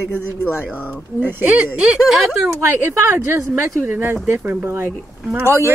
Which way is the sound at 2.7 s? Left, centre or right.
Right.